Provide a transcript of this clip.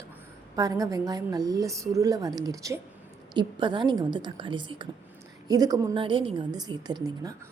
பாருங்கள், வெங்காயம் நல்ல சுருளை வதங்கிடுச்சு. இப்போ தான் நீங்கள் வந்து தக்காளி சேர்க்கணும். இதுக்கு முன்னாடியே நீங்கள் வந்து சேர்த்துருந்தீங்கன்னா.